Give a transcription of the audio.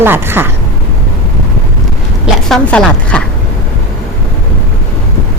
ลัดค่ะ และส้อมสลัดค่ะ